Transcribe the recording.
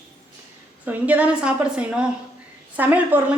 So இங்கே தானே சாப்பாடு செய்யணும். சமையல் பொருளும்.